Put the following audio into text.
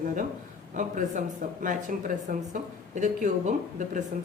പ്രിസംസും matching പ്രിസംസും, ഇത് ക്യൂബും ഇത് പ്രിസംസും.